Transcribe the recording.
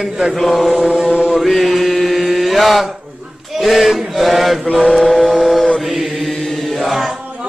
In de gloria, in de gloria.